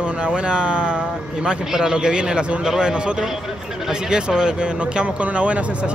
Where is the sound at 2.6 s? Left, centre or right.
Centre.